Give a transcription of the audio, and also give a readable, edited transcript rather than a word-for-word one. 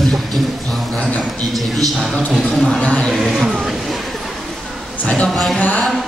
ปัญหาเกี่ยวกับความรักกับดีเจพิชาก็โทรเข้ามาได้เลยนะครับ สายต่อไปครับ